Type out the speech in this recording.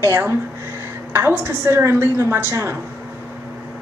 I was considering leaving my channel.